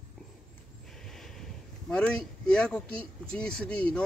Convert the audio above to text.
丸いエアコキ G3 の。